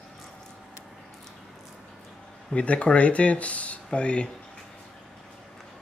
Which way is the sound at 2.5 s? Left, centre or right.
Left.